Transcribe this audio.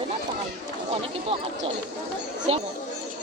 না তাই অনেকে তো হাত চলে।